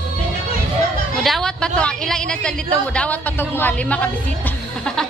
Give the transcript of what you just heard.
Mudawat pa to ang ilang inasal dito, mudawat pa to mga lima ka bisita.